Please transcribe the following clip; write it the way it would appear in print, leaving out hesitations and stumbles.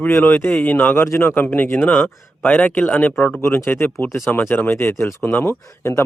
వీడియోలో అయితే ఈ నాగార్జున కంపెనీకి చెందిన పైరాకిల్ అనే ప్రోడక్ట్ గురించి అయితే పూర్తి సమాచారం అయితే తెలుసుకుందాము. ఎంత